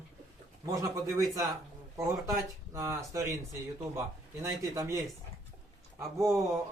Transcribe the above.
Можна подивитися, погортати на сторінці Ютуба і знайти, там є. Або.